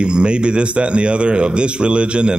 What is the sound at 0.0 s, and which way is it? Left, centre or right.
Speech, right.